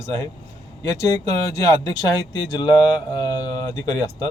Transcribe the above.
आहे. याचे एक जे अध्यक्ष आहेत ते जिल्हा अधिकारी असतात.